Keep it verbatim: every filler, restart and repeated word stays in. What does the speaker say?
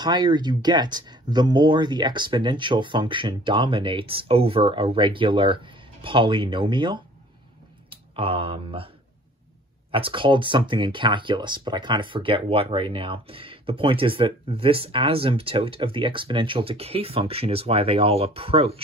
Higher you get, the more the exponential function dominates over a regular polynomial. Um, that's called something in calculus, but I kind of forget what right now. The point is that this asymptote of the exponential decay function is why they all approach.